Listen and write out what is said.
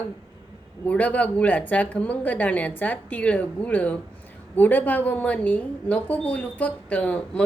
गोडवा गुळाचा, खमंग दाण्याचा तीळ गुळ. गोडभाव मनी नको बोलू फक्त.